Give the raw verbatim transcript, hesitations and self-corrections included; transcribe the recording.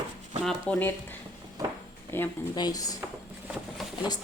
Mapunit. Ayan guys. Alis.